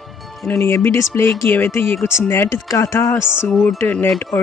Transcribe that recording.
इन्होंने ये भी डिस्प्ले किए हुए थे। ये कुछ नेट का था, सूट नेट और।